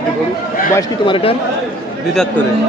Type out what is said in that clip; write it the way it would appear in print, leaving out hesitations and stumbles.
গরু। বয়স কি তোমার এটার? দুই দাঁত করে।